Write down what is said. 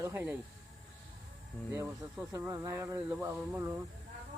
খাই নাই। যে অবস্থা চলছে না, না কাটাইলে আবার মানুষ।